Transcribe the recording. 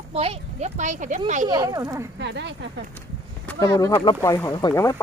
ปล่อยเดี๋ยวไปค่ะเดี๋ยวไปเองค่ะได้ค่ะ เรามาดูครับเราปล่อยหอยหอยยังไม่